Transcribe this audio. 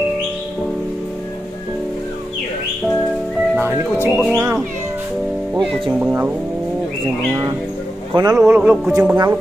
Nah, ini kucing bengal. Oh, kucing bengal. Oh, kucing bengal. Kau lu, kucing bengal lu.